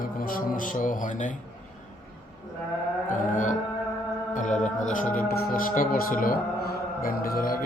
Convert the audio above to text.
কোনো সমস্যাও হয় নাই কোনো, আল্লাহর রহমতে। শুধু একটু ফোসকা পড়ছিল ব্যান্ডেজের আগে।